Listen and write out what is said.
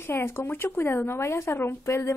Tijeras, con mucho cuidado, no vayas a romper de.